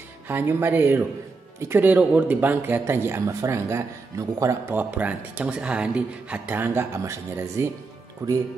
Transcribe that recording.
Hanyuma rero icyo rero World Bank yatangiye amafaranga ni ugukora power plant, cyangwa se ahandi hatanga amashanyarazi kuri.